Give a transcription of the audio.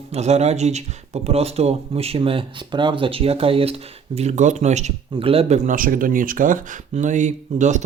Zaradzić. Po prostu musimy sprawdzać, jaka jest wilgotność gleby w naszych doniczkach, no i